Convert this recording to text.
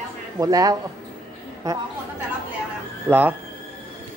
หมดแล้ว ฮะ ของหมดตั้งแต่รอบที่แล้วแล้ว เหรอ?